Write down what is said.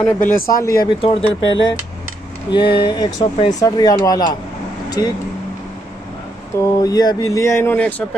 मैंने बिलसान लिया अभी थोड़ी देर पहले, ये 165 रियाल वाला, ठीक। तो ये अभी लिया इन्होंने 165।